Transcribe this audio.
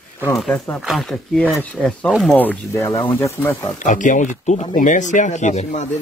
Pronto, essa parte aqui é só o molde dela, é onde é começado. Aqui é onde tudo começa, é aqui, né?